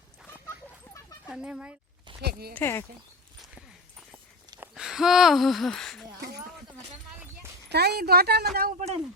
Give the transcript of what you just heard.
અને મારી ઠેક હો હો. કઈ તો અટાણમાં જ આવવું પડે ને.